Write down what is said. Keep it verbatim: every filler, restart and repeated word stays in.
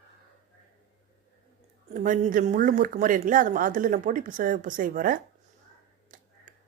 இந்த மாதிரி இந்த முள் முறுக்கு மாதிரி இருக்குல்ல, அது அதில் நான் போட்டு இப்போ இப்போ செய்ய போகிறேன்.